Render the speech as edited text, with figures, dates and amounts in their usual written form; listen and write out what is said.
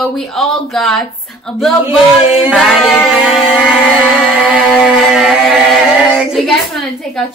We all got the body bag. Do you guys want to take out